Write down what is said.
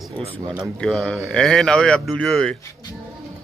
Usi mwanamke wa na wewe Abduli wewe.